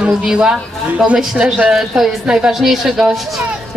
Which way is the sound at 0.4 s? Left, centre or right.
Right.